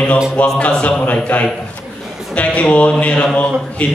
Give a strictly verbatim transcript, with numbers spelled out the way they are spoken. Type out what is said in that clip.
の若侍がいた。敵を睨む。